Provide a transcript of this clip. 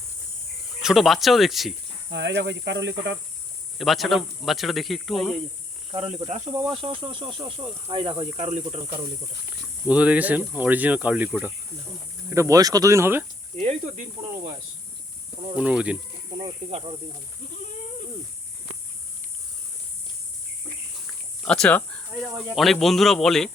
ছোট বাচ্চাও দেখছি। হ্যাঁ, এই দেখো, এই যে কারলি কোটার। এই বাচ্চাটা দেখি একটু। এই যে কারলি কোটা, আসো বাবা, আসো আসো আসো আসো আসো। এই দেখো, এই যে কারলি কোটার, কারলি কোটা। বন্ধু দেখেছেন, অরিজিনাল কার্লি কোটা। এটা বয়স কতদিন হবে? এই তো দিন 15 বয়স। 15 দিন। 15 থেকে 18 দিন হবে। আচ্ছা, অনেক বন্ধুরা বলে।